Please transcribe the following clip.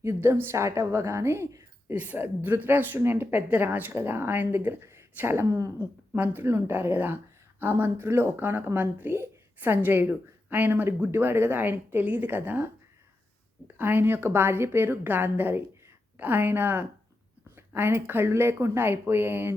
యుద్ధం స్టార్ట్ అవ్వగానే ధృతరాష్ట్రుని అంటే పెద్ద రాజు కదా, ఆయన దగ్గర చాలా మంత్రులు ఉంటారు కదా. ఆ మంత్రులు ఒకానొక మంత్రి సంజయుడు. ఆయన మరి గుడ్డివాడు కదా, ఆయనకి తెలియదు కదా. ఆయన యొక్క భార్య పేరు గాంధారి. ఆయన కళ్ళు లేకుండా అయిపోయాయని.